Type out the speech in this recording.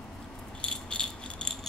(no speech)